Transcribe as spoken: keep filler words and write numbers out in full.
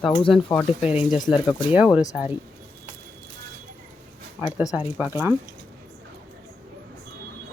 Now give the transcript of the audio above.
Thousand forty five ரேஞ்சஸில் இருக்கக்கூடிய ஒரு சாரீ. அடுத்த சாரீ பார்க்கலாம்.